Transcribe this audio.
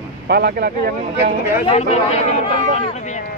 Pak, laki-laki yang.